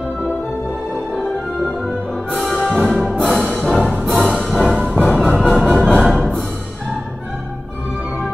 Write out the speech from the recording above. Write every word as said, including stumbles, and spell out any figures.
(no speech)